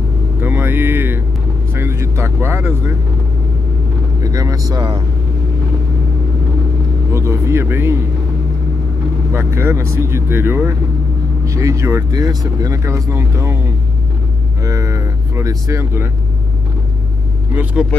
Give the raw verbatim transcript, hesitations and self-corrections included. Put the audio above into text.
Estamos aí saindo de Taquaras, né? Pegamos essa rodovia bem bacana, assim, de interior, cheio de hortênsia. Pena que elas não estão é, florescendo, né? Meus companheiros.